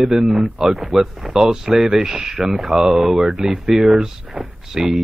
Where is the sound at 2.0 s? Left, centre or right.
Right.